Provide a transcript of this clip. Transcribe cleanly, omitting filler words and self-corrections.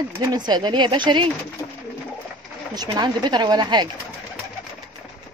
دي من صيدلية بشري، مش من عند بيطري ولا حاجة.